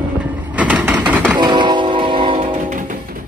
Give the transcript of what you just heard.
(no speech)